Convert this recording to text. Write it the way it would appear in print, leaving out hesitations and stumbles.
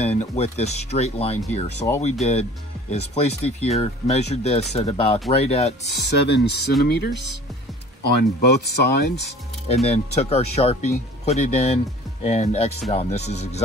With this straight line here. So all we did is placed it here, measured this at about right at 7 centimeters on both sides, and then took our Sharpie, put it in, and X'd it out. And this is